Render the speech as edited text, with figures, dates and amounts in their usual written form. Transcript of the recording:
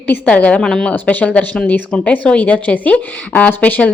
ఇస్తారు కదా మనం స్పెషల్ దర్శనం తీసుకుంటే. సో ఇది వచ్చేసి స్పెషల్.